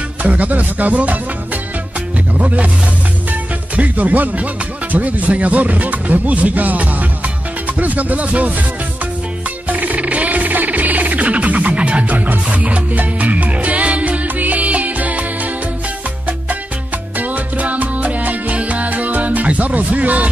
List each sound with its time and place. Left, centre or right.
0.2 s speech: right
2.3 s speech: right
3.7 s speech: right
9.7 s music: right
17.2 s music: right